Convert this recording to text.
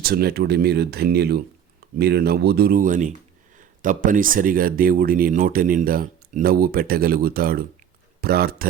చున్నటువంటి మీరు ధన్యులు, మీరు నవ్వుదురు అని. తప్పనిసరిగా దేవుడిని నోట నిండా నవ్వు పెట్టగలుగుతాడు. ప్రార్థన.